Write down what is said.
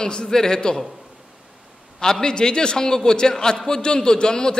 সংসৃতের হেতু। আপনি যেই যে সঙ্গ করছেন আজ পর্যন্ত জন্ম।